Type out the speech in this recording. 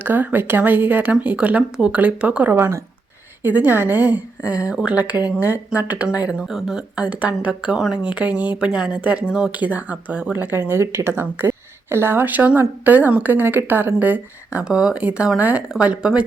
ഒക്കെ വെക്കാൻ വൈകി കാരണം ഈ കൊല്ലം പൂക്കളിപ്പോൾ കുറവാണ്. ഇത് ഞാൻ ഉരുളക്കിഴങ്ങ് നട്ടിട്ടുണ്ടായിരുന്നു. ഒന്ന് അതിന്റെ തണ്ടൊക്കെ ഉണങ്ങിക്കഴിഞ്ഞ് ഇപ്പോൾ ഞാൻ തിരഞ്ഞ് നോക്കിയതാണ്. അപ്പോൾ ഉരുളക്കിഴങ്ങ് കിട്ടിയിട്ട് നമുക്ക് എല്ലാ വർഷവും നട്ട് നമുക്കിങ്ങനെ കിട്ടാറുണ്ട്. അപ്പോൾ ഈ തവണ വലിപ്പം.